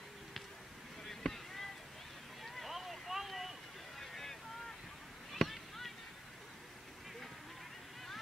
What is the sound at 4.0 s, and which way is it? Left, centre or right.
Boat, centre.